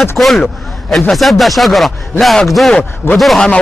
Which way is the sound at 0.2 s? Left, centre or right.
Centre.